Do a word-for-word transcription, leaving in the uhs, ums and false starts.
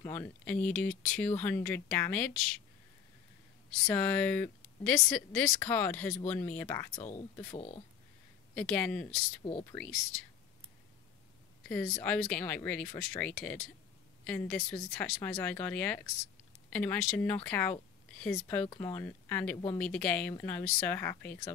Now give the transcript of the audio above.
And you do two hundred damage. So this this card has won me a battle before against War Priest, because I was getting like really frustrated, and this was attached to my Zygarde E X, and it managed to knock out his Pokemon, and it won me the game, and I was so happy because I